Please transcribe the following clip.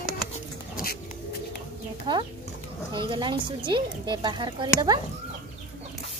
ଦେଖ, ହେଇଗଲାଣି ସୁଜି, ଏବେ ବାହାର କରିଦେବା।